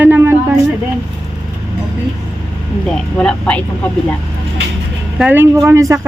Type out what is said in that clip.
Naman pala. Hindi, wala pa itong kabila. Galing po kami sa